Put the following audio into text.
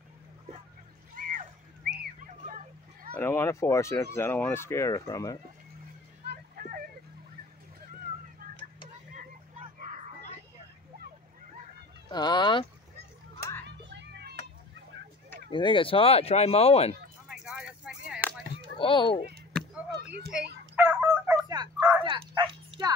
I don't want to force her because I don't want to scare her from it. You think it's hot? Try mowing. Oh my God, that's my man. I want you. Whoa. Oh, easy. Stop, stop, stop.